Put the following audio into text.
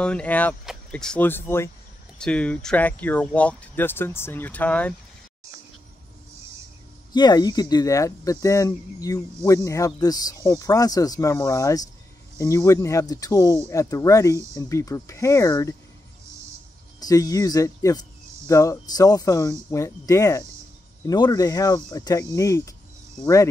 App exclusively to track your walked distance and your time? Yeah, you could do that, but then you wouldn't have this whole process memorized, and you wouldn't have the tool at the ready and be prepared to use it if the cell phone went dead. In order to have a technique ready,